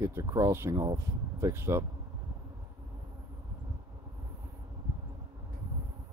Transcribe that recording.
Get the crossing all fixed up.